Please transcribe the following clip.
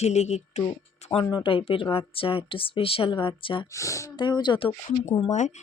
ঝিলিক একটু অন্য টাইপের বাচ্চা, একটু স্পেশাল বাচ্চা, তাই ও যতক্ষণ ঘুমায়।